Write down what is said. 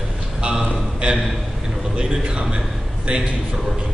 And in a related comment, thank you for working.